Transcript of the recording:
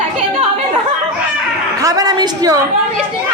খেতে হবে না। খাবে না মিষ্টিও। মিষ্টি।